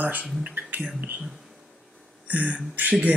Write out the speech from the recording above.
Baixos, muito pequenos. Né? Cheguei.